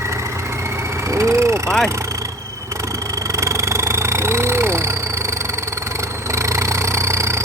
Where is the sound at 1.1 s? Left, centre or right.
Right.